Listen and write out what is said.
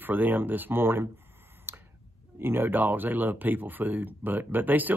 For them this morning. You know, dogs, they love people food, but they still